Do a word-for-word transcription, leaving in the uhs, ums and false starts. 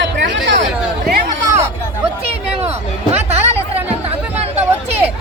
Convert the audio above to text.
ప్రేమతో ప్రేమతో వచ్చి మేము మా తాళాలు ఇస్తారని అభిమానంతో వచ్చి.